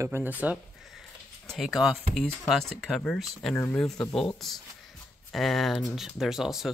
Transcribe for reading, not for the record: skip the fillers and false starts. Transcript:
Open this up, take off these plastic covers and remove the bolts. And there's also